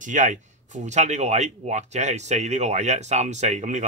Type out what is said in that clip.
只係-7呢個位或者係4呢個位啫，三四咁呢個。